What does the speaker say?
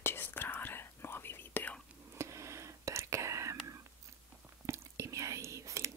Registrare nuovi video, perché i miei figli.